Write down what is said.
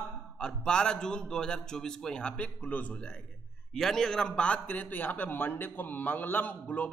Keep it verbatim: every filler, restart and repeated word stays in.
और बारह जून दो हज़ार चौबीस को यहाँ पे क्लोज हो जाएंगे। यानी अगर हम बात करें तो यहाँ पे मंडे को मंगलम ग्लोबल।